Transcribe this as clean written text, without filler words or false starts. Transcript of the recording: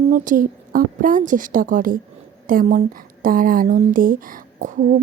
যে আপ্রাণ চেষ্টা করে, তেমন তার আনন্দে খুব।